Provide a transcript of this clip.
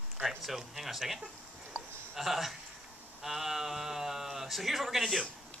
All right, so hang on a second. So here's what we're going to do.